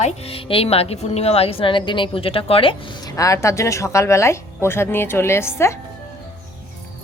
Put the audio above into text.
এই মাঘী পূর্ণিমা, মাঘী স্নানের দিন এই পুজোটা করে। আর তার জন্য সকালবেলায় প্রসাদ নিয়ে চলে এসছে।